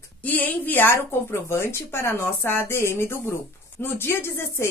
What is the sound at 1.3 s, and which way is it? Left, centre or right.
A woman's voice, left.